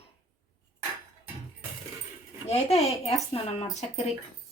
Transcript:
అయితే వేస్తున్నాను అన్నమాట చక్కెర.